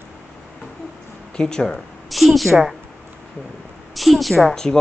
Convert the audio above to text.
Teacher. Teacher. Teacher.